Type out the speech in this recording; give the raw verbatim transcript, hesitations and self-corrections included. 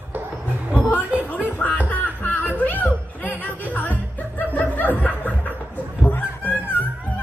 โอ้โหนี่เขาวิ่งผ่านหน้าข้าไปวิวนี่แล้วเมื่อกี้เขาเลย